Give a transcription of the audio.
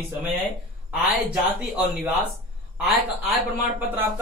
समय है। आय, जाति और निवास, आय का आय प्रमाण पत्र आपका।